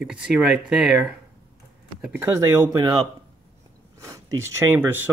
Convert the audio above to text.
You can see right there that because they open up these chambers so